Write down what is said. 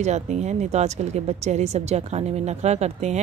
जाती हैं, नहीं तो आजकल के बच्चे हरी सब्जियां खाने में नखरा करते हैं।